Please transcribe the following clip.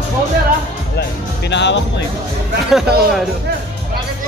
Wala eh. Pinahawak mo eh.